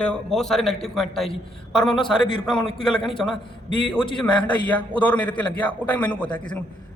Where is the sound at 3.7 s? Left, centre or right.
Centre.